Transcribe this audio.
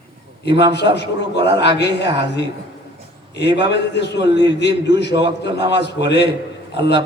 ইমাম সাহেব শুরু করার আগেই হে হাজির। এইভাবে যদি 40 দিন 200 ওয়াক্ত নামাজ পড়ে, আল্লাহ।